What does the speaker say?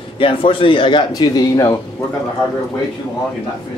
Yeah, unfortunately, I got into the, you know, work on the hardware way too long and not finish.